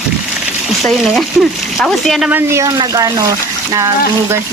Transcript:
Sa'yo na yan. Tapos yan naman yung naghuhugas.